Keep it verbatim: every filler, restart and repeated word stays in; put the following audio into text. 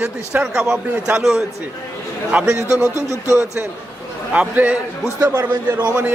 যেহেতু স্টার কাবাব নিয়ে চালু হয়েছে, আপনি যেহেতু নতুন যুক্ত হয়েছেন, আপনি বুঝতে পারবেন যে রহমানি।